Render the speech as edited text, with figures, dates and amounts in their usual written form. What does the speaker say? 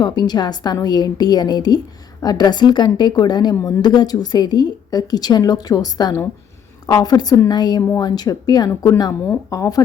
Shopping చేస్తాను ఏంటి అనేది. ఆ డ్రెస్సుల కంటే కూడా నేను ముందుగా చూసేది కిచెన్లోకి చూస్తాను, ఆఫర్స్ ఉన్నాయేమో అని చెప్పి అనుకున్నాము. ఆఫర్స్.